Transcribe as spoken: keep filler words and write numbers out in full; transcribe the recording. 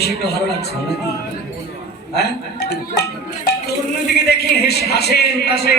একটু ভালো লাগছে নাকি? হ্যাঁ, অন্যদিকে দেখি হাসেন হাসেন।